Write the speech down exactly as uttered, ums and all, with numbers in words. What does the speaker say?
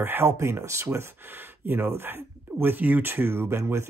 Helping us with, you know, with YouTube and with